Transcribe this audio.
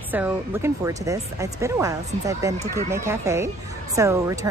So looking forward to this. It's been a while since I've been to Cape May Cafe, so